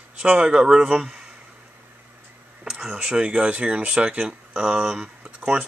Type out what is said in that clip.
So I got rid of them. I'll show you guys here in a second. But the corn